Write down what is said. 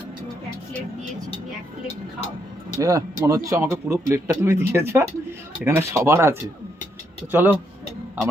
তোমাকে এক প্লেট দিয়েছি, তুমি এক প্লেট খাও। মনে হচ্ছে আমাকে পুরো প্লেটটা তুমি দিয়েছো, এখানে সবার আছে। তো চলো।